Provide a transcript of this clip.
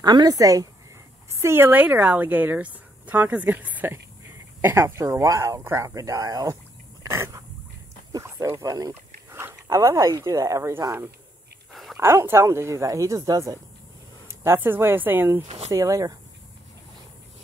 I'm going to say, see you later, alligators. Tonka's going to say, after a while, crocodile. So funny. I love how you do that every time. I don't tell him to do that. He just does it. That's his way of saying, see you later.